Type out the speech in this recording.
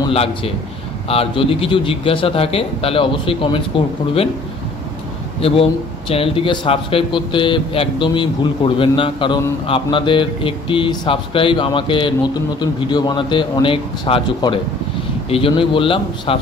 লাগছে। আর যদি কিছু জিজ্ঞাসা থাকে তাহলে অবশ্যই কমেন্টস করবেন এবং চ্যানেলটিকে সাবস্ক্রাইব করতে একদমই ভুল করবেন না, কারণ আপনাদের একটি সাবস্ক্রাইব আমাকে নতুন নতুন ভিডিও বানাতে অনেক সাহায্য করে। এই জন্যই বললাম।